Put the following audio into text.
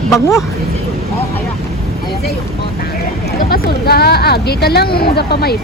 Bango. Gapasul ka, agi ka lang, gapamay.